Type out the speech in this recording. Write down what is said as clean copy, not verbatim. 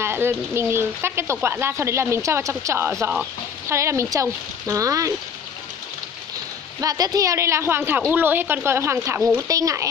Mình cắt cái tổ quạ ra, sau đấy là mình cho vào trong chọ giỏ, sau đấy là mình trồng. Đó. Và tiếp theo đây là hoàng thảo u lội hay còn gọi là hoàng thảo ngũ tinh ạ.